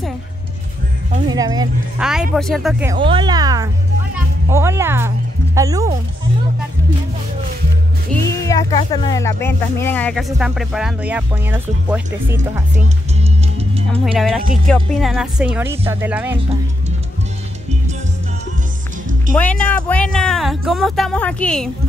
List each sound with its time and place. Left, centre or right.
1.3 s speech: centre
2.3 s speech: centre
8.1 s speech: centre
13.6 s music: centre
14.1 s speech: centre
19.3 s speech: centre